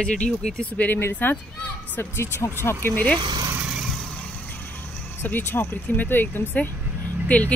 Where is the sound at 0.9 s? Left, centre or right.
Left.